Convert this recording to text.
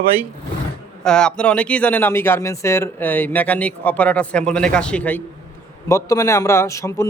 সবাই আপনারা অনেকেই জানেন আমি গার্মেন্টসের এই মেকানিক অপারেটর স্যাম্পলম্যানের কাজ শেখাই। বর্তমানে আমরা সম্পূর্ণ।